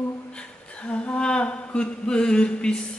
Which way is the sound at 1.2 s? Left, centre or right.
Left.